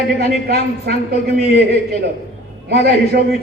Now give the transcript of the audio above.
ठिकाणी काम सांगतो की मी हे हे केलं, माझा हिशोब.